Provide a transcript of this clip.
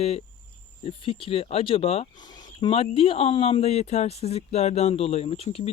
Fikri acaba maddi anlamda yetersizliklerden dolayı mı? Çünkü